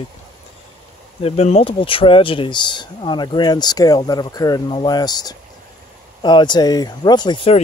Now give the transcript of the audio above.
There have been multiple tragedies on a grand scale that have occurred in the last, I'd say, roughly 30